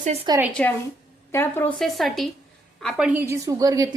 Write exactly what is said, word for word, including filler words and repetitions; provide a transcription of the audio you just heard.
Process करायची आहे. त्या प्रोसेससाठी आपण ही जी शुगर घेतली.